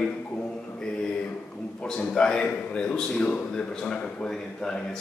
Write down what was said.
Con un porcentaje reducido de personas que pueden estar en el